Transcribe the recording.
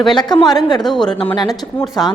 விளக்கமாறுங்கிறது ஒரு நம்ம நினச்சிக்கும் ஒரு.